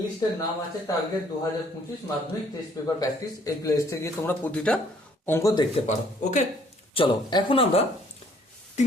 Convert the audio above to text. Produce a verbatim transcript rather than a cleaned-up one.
লিস্টের নাম আছে টার্গেট দু হাজার পঁচিশ মাধ্যমিক test paper practice. এই প্লেলিস্টে গিয়ে তোমরা প্রতিটা অঙ্ক দেখতে পারো। ওকে, চলো এখন আমরা।